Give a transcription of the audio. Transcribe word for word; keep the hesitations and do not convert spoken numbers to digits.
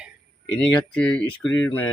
ইনি হচ্ছে স্কুলের।